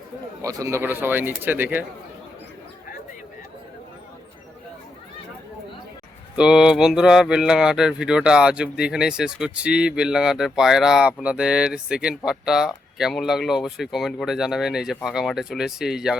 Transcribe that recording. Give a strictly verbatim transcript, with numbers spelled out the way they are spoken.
পছন্দ করে সবাই নিচ্ছে দেখে। তো বন্ধুরা, বেলডাঙ্গা হাটের ভিডিওটা আজ অব্দি এখানেই শেষ করছি। বেলডাঙ্গা হাটের পায়রা আপনাদের সেকেন্ড পার্টটা কেমন লাগলো অবশ্যই কমেন্ট করে জানাবেন। এই যে ফাঁকা মাঠে চলে এসেছি, এই জায়গা।